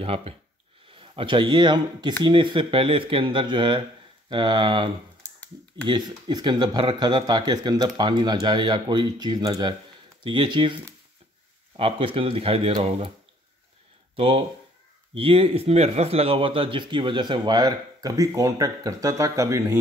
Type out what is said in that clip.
यहाँ पे। अच्छा, ये हम किसी ने इससे पहले इसके अंदर जो है ये इसके अंदर भर रखा था ताकि इसके अंदर पानी ना जाए या कोई चीज़ ना जाए। तो ये चीज़ आपको इसके अंदर दिखाई दे रहा होगा। तो ये इसमें रस लगा हुआ था जिसकी वजह से वायर कभी कांटेक्ट करता था कभी नहीं।